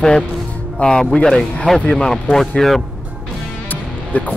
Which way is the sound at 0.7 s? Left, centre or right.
Centre.